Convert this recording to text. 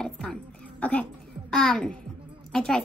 But it's gone. Okay. It dries.